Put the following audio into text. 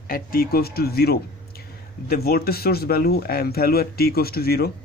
At t equals to 0, the voltage source value at t equals to 0.